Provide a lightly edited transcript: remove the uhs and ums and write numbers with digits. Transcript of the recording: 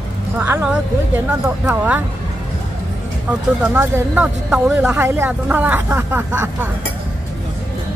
Còn ăn rồi cũng chỉ nó đột đầu á. Tụi nó chỉ nó chỉ tàu đi là hay là tụi nó là.